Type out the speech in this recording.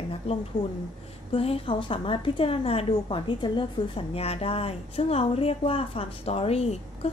นักลงทุน เพื่อให้เขาสามารถพิจารณาดูก่อนที่จะเลือกซื้อสัญญาได้ ซึ่งเราเรียกว่า Farm Story ก็